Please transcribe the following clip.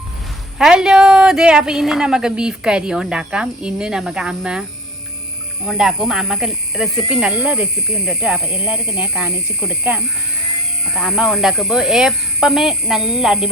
Hello ദേ, അപ്പോൾ ഇന്ന് നമുക്ക് ബീഫ് കറി ഉണ്ടാക്കാം. ഇന്ന് നമുക്ക് അമ്മ ഉണ്ടാക്കും. അമ്മക്ക് റെസിപ്പി, നല്ല റെസിപ്പി ഉണ്ട് കേട്ടോ. അപ്പോൾ എല്ലാവർക്കും ഞാൻ കാണിച്ച് കൊടുക്കാം. അപ്പോൾ അമ്മ ഉണ്ടാക്കുമ്പോൾ എപ്പമേ നല്ല അടിപൊളി.